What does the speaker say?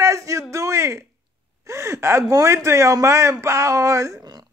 Else you doing? I going to your mom and pa house.